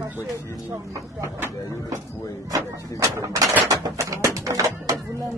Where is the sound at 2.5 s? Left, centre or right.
Right.